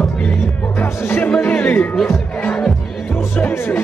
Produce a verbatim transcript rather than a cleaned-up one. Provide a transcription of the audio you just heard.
Bo zawsze się mylili. Nie czekaj ani chwili dłużej.